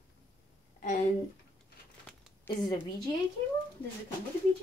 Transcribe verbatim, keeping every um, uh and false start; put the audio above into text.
And is it a V G A cable? Does it come with a V G A?